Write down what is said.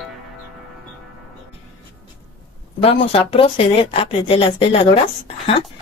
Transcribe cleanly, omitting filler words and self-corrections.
Vamos a proceder a prender las veladoras. Ajá.